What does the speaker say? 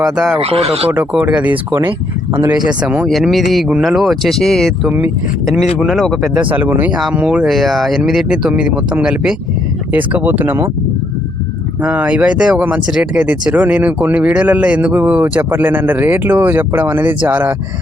తర్వాత ఒక్కొక్కటి ఒక్కొక్కటి ఒక్కొక్కటిగా తీసుకొని అందులో వేసేస్తాము. 8 గున్నలు వచ్చేసి 8 గున్నలు ఒక పెద్ద సలుగుని ఆ 8 9 మొత్తం కలిపి వేసుకపోతున్నాము. ఇవైతే ఒక మంచి రేటుకి అయితే ఇచ్చారు. నేను కొన్ని వీడియోలలో ఎందుకు చెప్పట్లేనంటే రేట్లు చెప్పడం అనేది చాలా.